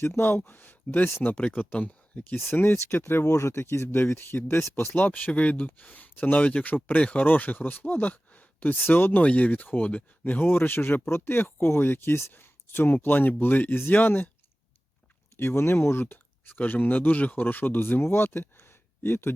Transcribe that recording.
З'єднав, десь, наприклад, там якісь синички тривожать, якийсь буде відхід, десь послабші вийдуть. Це навіть якщо при хороших розкладах, то все одно є відходи. Не говорячи вже про тих, у кого якісь в цьому плані були із'яни, і вони можуть, скажімо, не дуже хорошо дозимувати, і тоді.